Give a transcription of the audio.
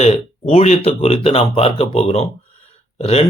ஊழியத்தை குறித்து நாம் பார்க்க போகிறோம்.